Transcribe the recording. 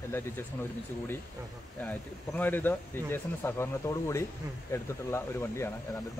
എല്ലാ ടീച്ചേഴ്സും ഒരുമിച്ച് കൂടി പൂർണ്ണമായിട്ടും ഇത് ടീച്ചേഴ്സിന്റെ സഹകരണത്തോടു കൂടി എടുത്തിട്ടുള്ള ഒരു വണ്ടിയാണ്. ഏതാണ്ട്.